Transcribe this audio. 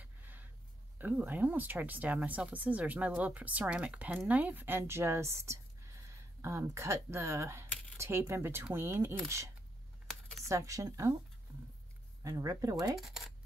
Ooh, I almost tried to stab myself with scissors. My little ceramic pen knife, and just cut the tape in between each section. Oh, and rip it away.